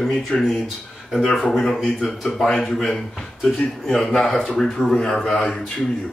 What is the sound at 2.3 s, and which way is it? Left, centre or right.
A man's voice, centre.